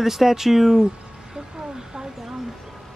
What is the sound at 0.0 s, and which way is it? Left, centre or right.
Speech, centre.